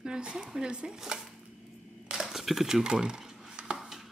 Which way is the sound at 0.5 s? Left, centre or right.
Centre.